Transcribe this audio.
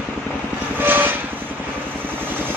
(no speech)